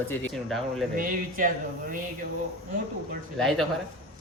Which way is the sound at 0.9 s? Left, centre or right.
Right.